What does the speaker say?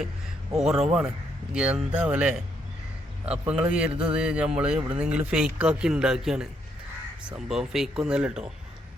ഉറവാണ്. എന്താവല്ലേ? അപ്പം നിങ്ങൾ കരുതുന്നത് നമ്മൾ എവിടെന്നെങ്കിലും ഫേക്കാക്കി ഉണ്ടാക്കിയാണ്. സംഭവം ഫേക്കൊന്നുമല്ല കേട്ടോ.